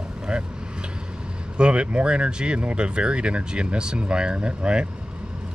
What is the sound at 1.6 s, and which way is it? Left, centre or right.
Speech, right.